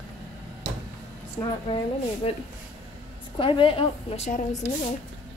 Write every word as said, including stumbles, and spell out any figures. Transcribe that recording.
It's not very many, but it's quite a bit. Oh, my shadow is in the way.